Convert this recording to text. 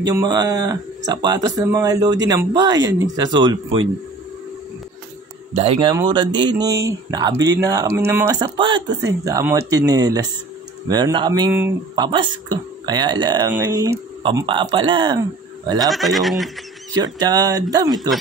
Yung mga sapatos ng mga lodi ng bayan eh, sa Soul Point. Dahil nga mura din eh, nakabili na kami ng mga sapatos eh, sa mga tsinelas. Meron na kaming papasko, kaya lang eh, pampapa lang. Wala pa yung shirt tsaka damit oh.